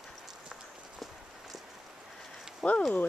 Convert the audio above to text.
Whoa,